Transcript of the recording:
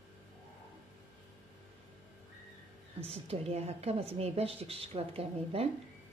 نسدو عليها هكا ما يبانش ديك الشكلاط كاع ما يبان.